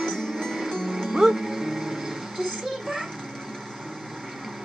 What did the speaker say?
Woo!